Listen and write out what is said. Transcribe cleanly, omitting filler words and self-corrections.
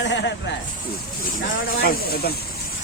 Datang.